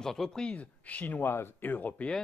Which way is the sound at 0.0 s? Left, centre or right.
Centre.